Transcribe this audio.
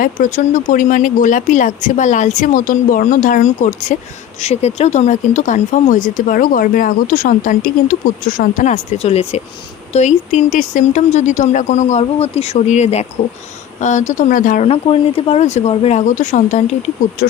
প্রচণ্ড পরিমাণে গোলাপি লাগছে বা লালচে মতন বর্ণ ধারণ করছে, সেক্ষেত্রেও তোমরা কিন্তু কনফার্ম হয়ে যেতে পারো গর্ভের আগত সন্তানটি কিন্তু পুত্র সন্তান আসতে চলেছে। তো এই তিনটে সিমটম যদি তোমরা কোনো গর্ভবতীর শরীরে দেখো, তো তোমরা ধারণা করে নিতে পারো যে গর্ভের আগত সন্তানটি একটি পুত্র।